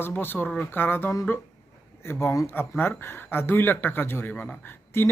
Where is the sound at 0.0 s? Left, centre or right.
Left.